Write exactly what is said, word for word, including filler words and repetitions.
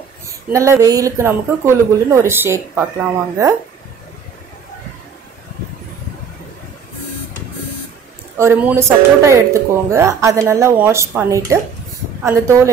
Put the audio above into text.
நல்ல வெயிலுக்கு நமக்கு குளு குளுன்னு ஒரு ஷேக் பார்க்கலாம் வாங்க. ஒரு மூணு சப்போட்டா எடுத்துக்கோங்க. அதை நல்லா வாஷ் பண்ணிவிட்டு அந்த தோல்.